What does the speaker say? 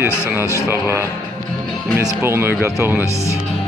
Есть у нас, чтобы иметь полную готовность.